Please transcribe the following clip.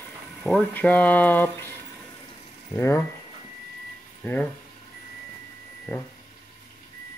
Pork chops. Yeah. Yeah. Yeah.